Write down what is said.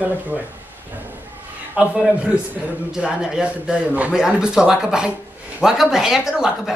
Lucky waay. Afar Bruce. Garab ma jira, ana ciyaarta daayan may, ani bas waa ka baxay, waa ka baxay ciyaarta dhan, waa ka baxay.